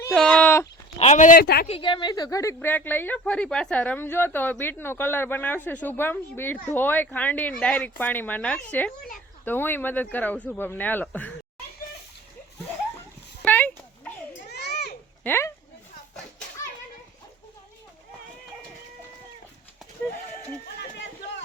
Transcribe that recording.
તો આ બધા થાકી ગયા, મેં તો ઘડીક બ્રેક લઈ લો, ફરી પાછા રમજો. તો બીટનો કલર બનાવશે શુભમ. બીટ ધોઈ ખાંડીને ડાયરેક્ટ પાણીમાં નાખશે. તો હું મદદ કરાવું શુભમને. હાલો. કઈ હે.